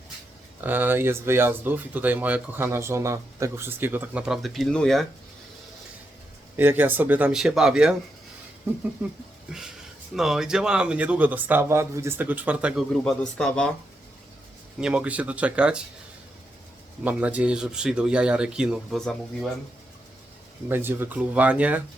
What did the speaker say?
Jest wyjazdów i tutaj moja kochana żona tego wszystkiego tak naprawdę pilnuje. Jak ja sobie tam się bawię. No i działamy. Niedługo dostawa, 24 gruba dostawa. Nie mogę się doczekać. Mam nadzieję, że przyjdą jaja rekinów, bo zamówiłem. Będzie wykluwanie.